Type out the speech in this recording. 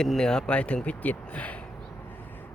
ขึ้นเหนือไปถึงพิจิตร